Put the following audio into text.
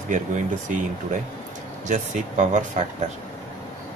We are going to see in today. Just see power factor.